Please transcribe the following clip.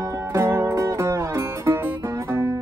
(no speech)